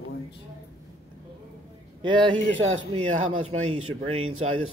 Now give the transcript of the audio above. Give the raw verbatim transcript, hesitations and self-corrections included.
Lunch. Yeah, he just asked me uh, how much money he should bring, so I just.